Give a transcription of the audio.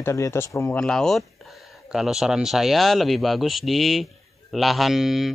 Di atas permukaan laut. Kalau saran saya lebih bagus di lahan.